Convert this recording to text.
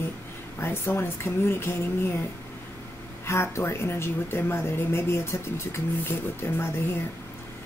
Right? Someone is communicating here. Hathor energy with their mother. They may be attempting to communicate with their mother here.